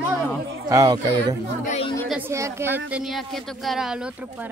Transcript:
Ah, ok, ok. Gallinita decía que tenía que tocar al otro para.